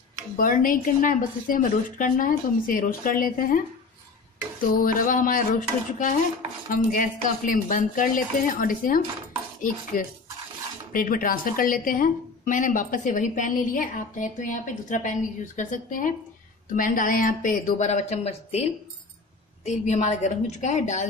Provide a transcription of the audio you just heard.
Burn नहीं करना है, बस इसे हमें रोस्ट करना है। तो हम इसे रोस्ट कर लेते हैं। तो रवा हमारा रोस्ट हो चुका है। हम गैस का फ्लेम बंद कर लेते हैं और इसे हम एक प्लेट में ट्रांसफ़र कर लेते हैं। मैंने वापस से वही पैन ले लिया है, आप चाहे तो यहाँ पे दूसरा पैन भी यूज़ कर सकते हैं। तो मैंने डाला यहाँ पे 2 बराबर चम्मच तेल। तेल भी हमारा गर्म हो चुका है। डाल